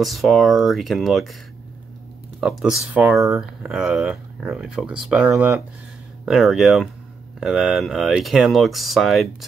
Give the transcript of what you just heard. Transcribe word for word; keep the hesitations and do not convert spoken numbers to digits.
This far, he can look up this far. Uh, here, let me focus better on that. There we go. And then uh, he can look side.